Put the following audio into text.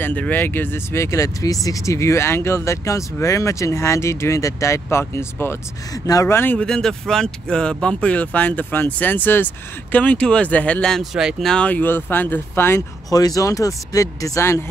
And the rear gives this vehicle a 360 view angle that comes very much in handy during the tight parking spots. Now running within the front bumper, you'll find the front sensors. Coming towards the headlamps right now, you will find the fine horizontal split design.